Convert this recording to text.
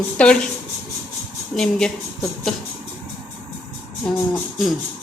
ತಗೊಳ್ಳಿ ನಿಮಗೆ ತುತ್ತು. ಹ್ಞೂ.